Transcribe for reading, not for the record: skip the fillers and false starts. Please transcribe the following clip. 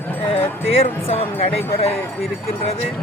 தேர் உற்சவம் நடைபெற இருக்கின்றது.